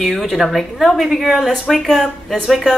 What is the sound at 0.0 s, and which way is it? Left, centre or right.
A woman's voice, centre.